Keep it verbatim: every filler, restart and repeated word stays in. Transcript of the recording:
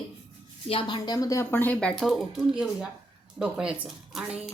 या भांड्यामध्ये आपण हे बॅटर ओतून घेऊया ढोकळ्याचं आणि.